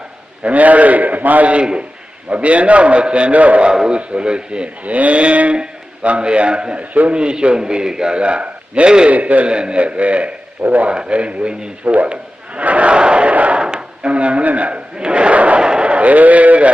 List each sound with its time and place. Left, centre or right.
0.4 s a man's voice: right
3.7 s a man's voice: right
4.9 s a man's voice: right
9.0 s a man's voice: right
10.8 s a man's voice: right
12.5 s a sound: right
13.6 s speech: right
14.9 s battle cry: right
15.6 s a man's voice: right